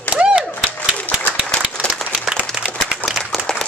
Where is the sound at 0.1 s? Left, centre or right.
Right.